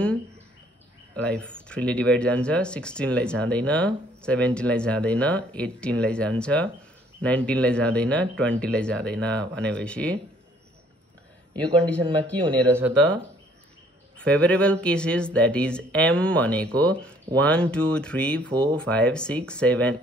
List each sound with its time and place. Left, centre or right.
1.1 s speech: centre
11.5 s speech: centre
12.6 s speech: centre
14.1 s speech: centre
18.5 s speech: right
18.8 s speech: centre